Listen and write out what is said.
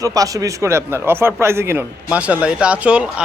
520 করে আপনার অফার প্রাইসে কিনুন। মাশাআল্লাহ, এটা আঁচল।